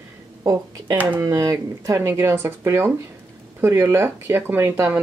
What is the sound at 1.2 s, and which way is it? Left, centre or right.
Speech, right.